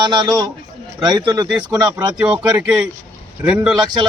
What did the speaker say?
తెలంగాణలో రైతులు తీసుకున్న ప్రతి ఒక్కరికి 2 లక్షల.